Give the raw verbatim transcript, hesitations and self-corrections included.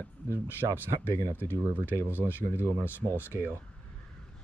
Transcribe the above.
The shop's not big enough to do river tables unless you're gonna do them on a small scale.